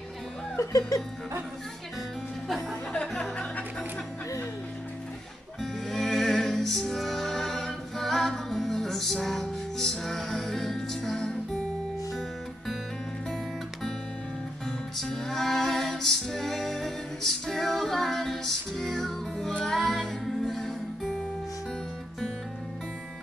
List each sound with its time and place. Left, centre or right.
2.4 s music: centre
5.6 s music: centre
15.0 s music: centre